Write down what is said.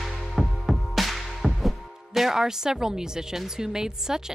There are several musicians who made such